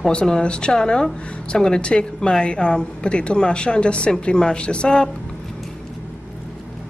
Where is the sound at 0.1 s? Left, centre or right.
Centre.